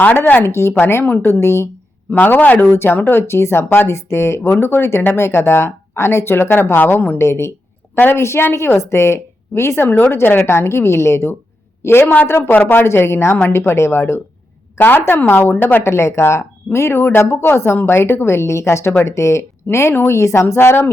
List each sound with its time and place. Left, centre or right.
0.4 s speech: left
2.0 s a man's voice: left
2.7 s speech: left
7.2 s speech: left
9.8 s a man's voice: left
10.1 s a woman's voice: left
14.8 s a woman's voice: left